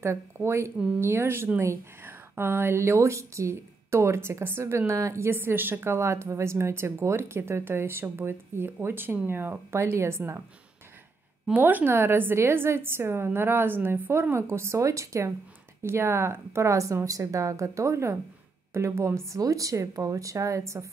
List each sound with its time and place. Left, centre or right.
0.0 s speech: right
11.4 s a woman's voice: right